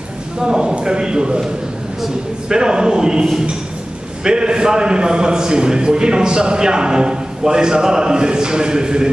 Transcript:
No, ho capito. Sì. Però noi per fare un'evacuazione, poiché non sappiamo quale sarà la direzione preferenziale,